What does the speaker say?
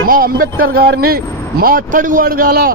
మా అంబేద్కర్ గారిని మా అట్టడుగు అడగాల.